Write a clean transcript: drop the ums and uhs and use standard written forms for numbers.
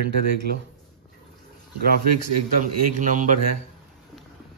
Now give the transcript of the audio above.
है, देख लो, ग्राफिक्स एकदम एक नंबर है।